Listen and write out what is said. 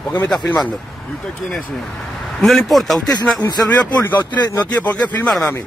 ¿Por qué me está filmando? ¿Y usted quién es, señor? No le importa, usted es un servidor público, usted no tiene por qué filmarme a mí.